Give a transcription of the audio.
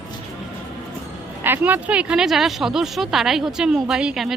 একমাত্র এখানে যারা সদস্য তারাই হচ্ছে মোবাইল ক্যামেরা।